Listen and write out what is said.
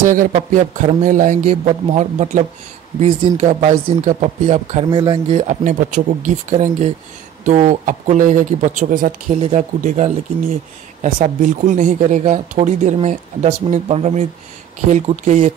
अगर पप्पी आप घर में लाएंगे, बहुत मतलब 20 दिन का 22 दिन का पप्पी आप घर में लाएंगे, अपने बच्चों को गिफ्ट करेंगे तो आपको लगेगा कि बच्चों के साथ खेलेगा कूदेगा, लेकिन ये ऐसा बिल्कुल नहीं करेगा। थोड़ी देर में 10 मिनट 15 मिनट खेल कूद के ये।